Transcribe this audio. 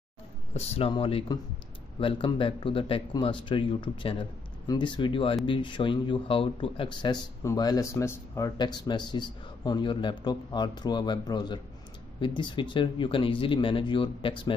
Assalamu alaikum. Welcome back to the Techu Master YouTube channel. In this video, I'll be showing you how to access mobile SMS or text messages on your laptop or through a web browser. With this feature, you can easily manage your text messages.